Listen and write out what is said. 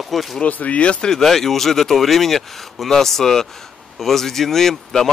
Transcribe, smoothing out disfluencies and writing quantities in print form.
Находится в Росреестре, да, и уже до этого времени у нас возведены дома.